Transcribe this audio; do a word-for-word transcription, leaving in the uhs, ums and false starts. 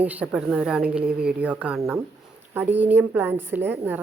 ഇഷ്ടപ്പെടുന്നവരാണെങ്കിൽ ഈ വീഡിയോ കാണണം. അഡീനിയം പ്ലാന്റ്സിൽ നിറ.